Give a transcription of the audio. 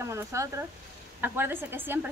Nosotros. Acuérdese que siempre